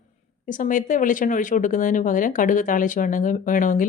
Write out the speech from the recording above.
ഈ സമയത്ത് വെളിച്ചെണ്ണ ഒഴിച്ചു കൊടുക്കുന്നതിന് പകരം കടുക് താളിച്ച് വേണമെങ്കിൽ.